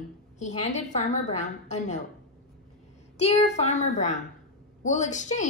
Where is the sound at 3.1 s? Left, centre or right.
Left.